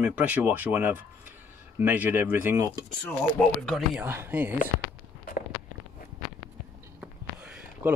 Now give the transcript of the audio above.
My pressure washer when I've measured everything up. So what we've got here is got a